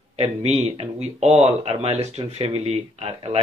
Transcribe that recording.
And me and we all, our Milestone family, are alive.